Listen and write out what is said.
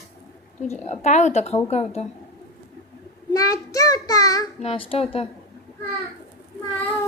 तुझ काय होतं खाऊ? काय होतं? नाश्ता होता. नाश्ता होता. हा.